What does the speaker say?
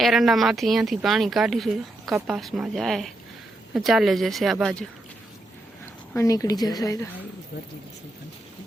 એરંડામાંથી અહીંયાથી પાણી કાઢ્યું છે, કપાસમાં જાય, ચાલે જશે આ બાજુ, નીકળી જશે તો.